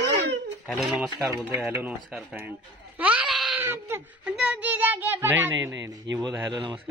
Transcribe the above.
Hello नमस्कार बोलते हैं, हेलो नमस्कार फ्रेंड। नहीं नहीं नहीं नहीं, ये बोल हेलो नमस्कार।